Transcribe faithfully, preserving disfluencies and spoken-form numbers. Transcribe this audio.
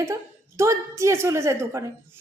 তো দৌড় দিয়ে চলে যায় দোকানে।